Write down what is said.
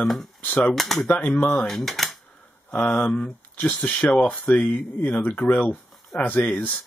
So with that in mind, just to show off the, you know, the grill as is.